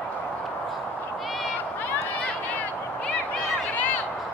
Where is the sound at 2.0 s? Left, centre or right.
Left.